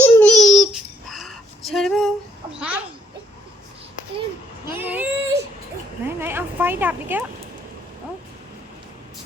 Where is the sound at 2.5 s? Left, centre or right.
Centre.